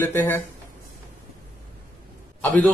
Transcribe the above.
लेते हैं। अभी।